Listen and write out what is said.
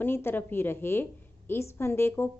अपनी तरफ ही रहे। इस फंदे को।